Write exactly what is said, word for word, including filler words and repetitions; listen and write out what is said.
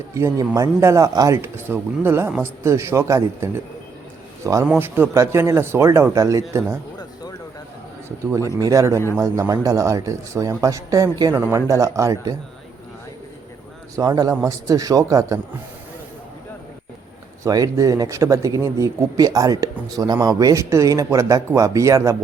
ಈ ಒಂಜಿ ಮಂಡಲ ಆರ್ಟ್. ಸೊ ಉಂದುಲ ಮಸ್ತ್ ಶೋಕ್ ಆದಿತ್ತುಂಡು. ಸೊ ಆಲ್ಮೋಸ್ಟ್ ಪ್ರತಿಯೊಂಜಿಲ ಸೋಲ್ಡ್ ಔಟ್ ಅಲ್ಲಿ ಇತ್ತನ. ಸೊ ತೂವೊಲಿ, ಮಿರರ್ಡ್ ಒಂಜಿ ಮಲ್ದಿನ ಮಂಡಲ ಆರ್ಟ್. ಸೊ ಯಾನ್ ಫಸ್ಟ್ ಟೈಮ್ ಕೇನೋನು ಮಂಡಲ ಆರ್ಟ್. ಸೊ ಆಂಡಲ ಮಸ್ತ್ ಶೋಕ್ ಆತನ್. ಸೊ ಐಡ್ದ್ next ಬತ್ತಿಗಿನಿ the Kuppi art. So ನಮ್ಮ ವೇಸ್ಟ್ ಏನ ಪೂರ ದಕ್ವ ಬಿಯರ್ದ.